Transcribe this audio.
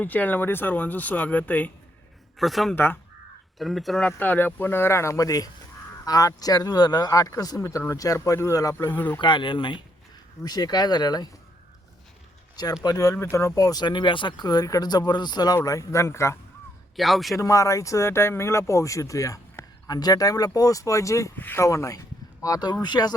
चॅनलमध्ये सर्वांचं स्वागत आहे प्रथमतः. तर मित्रांनो, आत्ता आलो आपण रानामध्ये. 8-4 दिवस झालं, आठ कसं मित्रांनो, 4-5 दिवस झाला आपला व्हिडिओ काय आलेला नाही. विषय काय झालेला आहे, 4-5 दिवस मित्रांनो पावसाने बी असा कहर इकडे जबरदस्त लावला आहे दणका की औषध मारायचं टायमिंगला पाऊस येतो या आणि ज्या टायमिंगला पाऊस पाहिजे तेव्हा नाही. मग आता विषय असा.